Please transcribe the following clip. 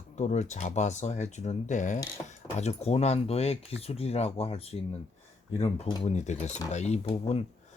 각도를 잡아서 해주는데 아주 고난도의 기술이라고 할 수 있는 이런 부분이 되겠습니다. 이 부분.